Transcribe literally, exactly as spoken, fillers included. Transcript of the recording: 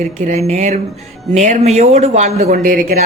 இருக்கிற நேர் நேர்மையோடு வாழ்ந்து கொண்டிருக்கிறார்.